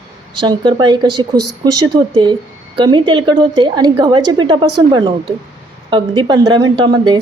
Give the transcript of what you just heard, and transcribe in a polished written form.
शंकरपाळी कशी खुसखुशीत होते, कमी तेलकट होते आणि गव्हाच्या पिठापासून बनवतो. अगदी 15 मिनिटांमध्ये.